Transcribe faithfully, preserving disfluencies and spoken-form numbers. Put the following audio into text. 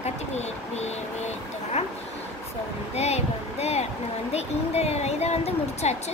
கத்தி வீழ்த்தலாம். ஸோ வந்து இப்போ வந்து நான் வந்து இந்த இதை வந்து முடிச்சாச்சு.